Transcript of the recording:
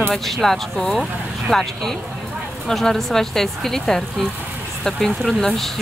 Rysować szlaczki. Można rysować tajskie literki. Stopień trudności.